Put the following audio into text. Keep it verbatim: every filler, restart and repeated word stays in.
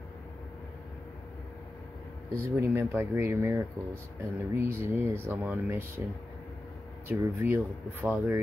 This is what he meant by greater miracles, and the reason is I'm on a mission to reveal the Father.